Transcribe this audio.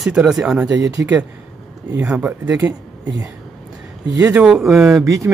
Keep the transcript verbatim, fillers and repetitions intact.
इसी तरह से आना चाहिए, ठीक है। यहाँ पर देखें ये ये जो बीच में।